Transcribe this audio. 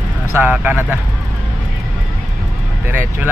Sa Canada. Diretso lang.